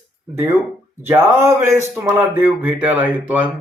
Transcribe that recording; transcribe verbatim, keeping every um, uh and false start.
देव ज्या वेळेस तुम्हाला देव भेटायला येतो. आणि